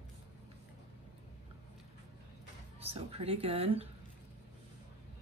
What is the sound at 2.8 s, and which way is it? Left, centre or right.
Speech, centre.